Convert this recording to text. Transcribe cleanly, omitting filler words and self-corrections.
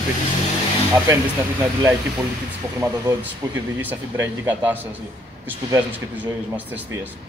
Απέναντι στην αυτή την αντιλαϊκή πολιτική της υποχρηματοδότησης που έχει οδηγήσει σε αυτή την τραγική κατάσταση τις σπουδές μας και τη ζωή μας, της εστίασης.